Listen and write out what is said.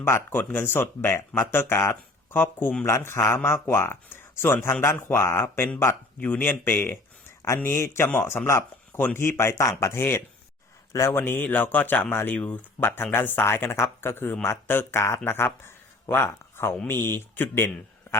บัตรกดเงินสดแบบมาสเตอร์การ์ดครอบคลุมร้านค้ามากกว่า ส่วนทางด้านขวาเป็นบัตร Union Pay อันนี้จะเหมาะสำหรับคนที่ไปต่างประเทศ และวันนี้เราก็จะมารีวิวบัตรทางด้านซ้ายกันนะครับ ก็คือ Mastercard นะครับ ว่าเขามีจุดเด่น